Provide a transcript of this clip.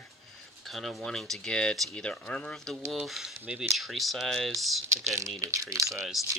Kind of wanting to get either Armor of the Wolf, maybe a Tree Size. I think I need a Tree Size too.